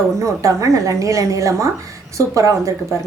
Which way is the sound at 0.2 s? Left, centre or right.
Right.